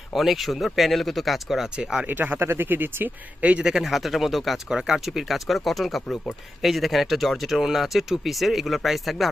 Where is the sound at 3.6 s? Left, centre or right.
Centre.